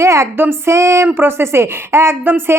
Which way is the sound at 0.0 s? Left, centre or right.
Right.